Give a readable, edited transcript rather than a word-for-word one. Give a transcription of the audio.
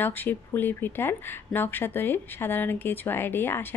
নকশি পুলি পিঠার নকশা তৈরির সাধারণ কিছু আইডিয়া। আশা